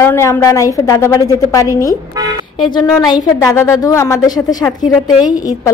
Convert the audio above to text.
কারণে আমরা নাইফের দাদা বাড়ি যেতে পারিনি। এই জন্য নাইফের দাদা দাদু আমাদের সাথে সাতক্ষীরাতেই ঈদ।